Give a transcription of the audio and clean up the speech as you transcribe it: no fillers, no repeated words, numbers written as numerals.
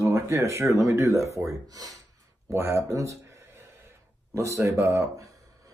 I'm like, yeah, sure, let me do that for you. What happens? Let's say about